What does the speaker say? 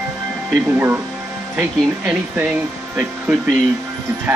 People were taking anything that could be detached.